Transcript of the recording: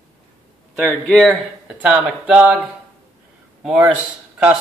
Third gear, Atomic Dog, Morris.